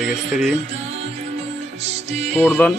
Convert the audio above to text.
Göstereyim. Buradan.